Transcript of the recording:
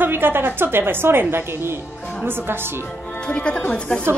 飛び方がちょっとやっぱりソ連だけに難しい。飛び方が難しい。